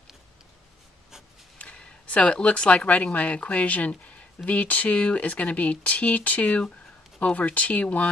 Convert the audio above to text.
So it looks like writing my equation, V2 is going to be T2 over T1.